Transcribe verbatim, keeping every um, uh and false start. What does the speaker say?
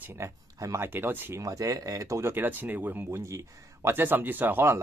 錢咧係賣幾多錢，或者誒到咗幾多錢你會滿意，或者甚至上可能。